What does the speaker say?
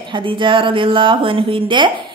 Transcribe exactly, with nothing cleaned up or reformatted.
ഖദീജ റളിയല്ലാഹു അൻഹുവിന്റെ.